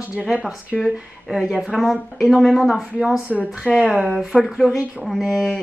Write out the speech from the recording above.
Je dirais, parce que il y a vraiment énormément d'influences très folkloriques. On est